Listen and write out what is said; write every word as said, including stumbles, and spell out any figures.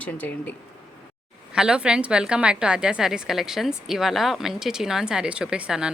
చేయండి. Hello friends, welcome back to Aadya Sarees Collections. ఇవాళ మంచి చినాన్ శారీస్ చూపిస్తాను.